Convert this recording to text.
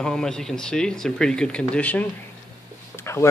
Home, as you can see, it's in pretty good condition. However,